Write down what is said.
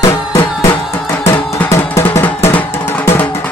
(no speech)